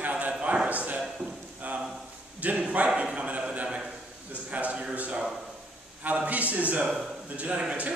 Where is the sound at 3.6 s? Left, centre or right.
Centre.